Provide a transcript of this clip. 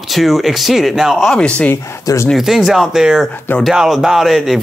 to exceed it. Now, obviously, there's new things out there, no doubt about it.